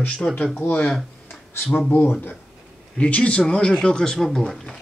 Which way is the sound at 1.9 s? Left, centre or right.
Left.